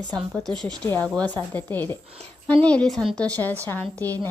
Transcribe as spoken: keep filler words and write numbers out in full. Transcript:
ಸಂಪತ್ತು ಸೃಷ್ಟಿಯಾಗುವ ಸಾಧ್ಯತೆ ಇದೆ. ಮನೆಯಲ್ಲಿ ಸಂತೋಷ, ಶಾಂತಿ.